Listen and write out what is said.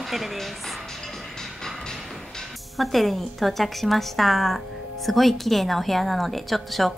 ホテルです。ホテルに到着しました。すごい綺麗なお部屋なので、ちょっと紹